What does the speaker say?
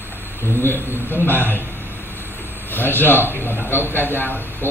Chú Nguyễn cũng trong bài nói rõ là một câu ca dao.